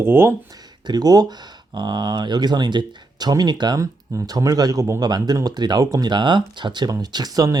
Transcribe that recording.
그리고 여기서는 이제 점이니까 점을 가지고 뭔가 만드는 것들이 나올 겁니다. 자체 방식 직선에.